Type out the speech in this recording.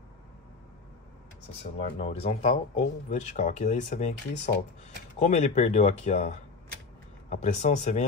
Seu celular na horizontal ou vertical. Aqui aí você vem aqui e solta. Como ele perdeu aqui a pressão, você vem